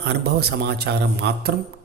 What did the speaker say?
అనుభవ సమాచారం మాత్రం.